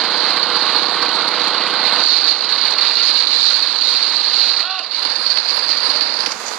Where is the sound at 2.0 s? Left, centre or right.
Right.